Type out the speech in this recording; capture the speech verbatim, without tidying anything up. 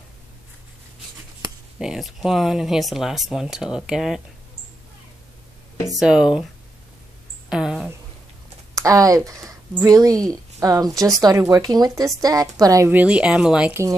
There's one, and here's the last one to look at. So, uh, I really um, just started working with this deck, but I really am liking